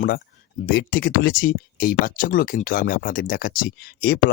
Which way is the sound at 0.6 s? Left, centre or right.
Left.